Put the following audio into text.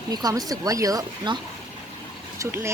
มีความรู้สึกว่าเยอะเนาะ ชุดเล็ก